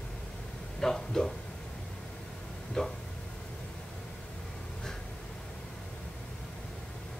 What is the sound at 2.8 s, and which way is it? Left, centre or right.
Speech, centre.